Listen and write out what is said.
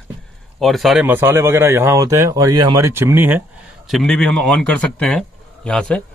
और सारे मसाले वगैरह यहाँ होते हैं। और ये हमारी चिमनी है, चिमनी भी हम ऑन कर सकते हैं यहाँ से।